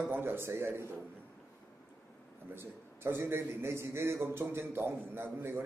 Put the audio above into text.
港就死喺呢度，係咪先？就算你連你自己呢個忠貞黨員啊，咁你嗰。